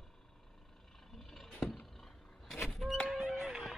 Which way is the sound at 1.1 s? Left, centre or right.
Centre.